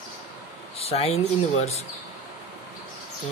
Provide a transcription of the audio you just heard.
Sine inverse.